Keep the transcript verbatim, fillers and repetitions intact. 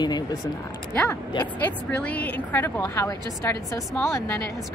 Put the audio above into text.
It was not. Yeah. Yeah, It's, it's really incredible how it just started so small and then it has